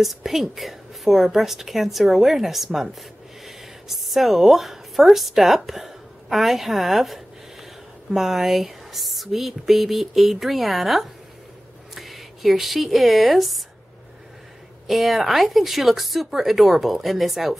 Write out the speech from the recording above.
Pink for Breast Cancer Awareness Month. So first up, I have my sweet baby Adrianna. Here she is. And I think she looks super adorable in this outfit.